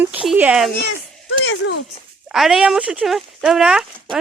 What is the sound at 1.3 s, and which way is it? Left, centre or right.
Speech, left.